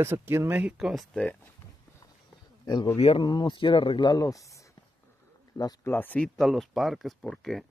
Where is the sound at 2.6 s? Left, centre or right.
Left.